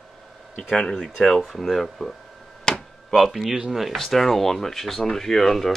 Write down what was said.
You can't really tell from there, but I've been using the external one, which is under here, under